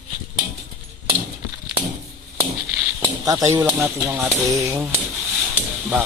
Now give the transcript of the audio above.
Tatayo lang natin yung ating